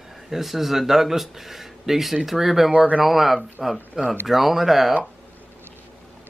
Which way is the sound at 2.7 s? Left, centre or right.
Right.